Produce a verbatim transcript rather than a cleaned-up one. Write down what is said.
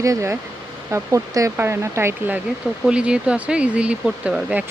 যায়, পরতে পারে না, টাইট লাগে। তো কলি যেহেতু আছে ইজিলি পরতে পারবে।